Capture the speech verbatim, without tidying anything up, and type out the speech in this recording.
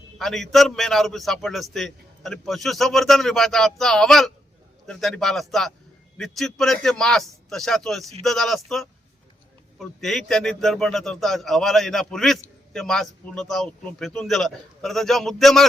आणि इतर मेन आरोपी सापडले असते आणि पशुसंवर्धन विभागाचा अहवाल जर त्यांनी पाहिला असता, निश्चितपणे ते मांस तशाच सिद्ध झालं असतं. पण तेही त्यांनी दडपण न करता अहवाल येण्यापूर्वीच ते मांस पूर्णतः उचलून फेकून दिलं. तर आता जेव्हा मुद्देमाल.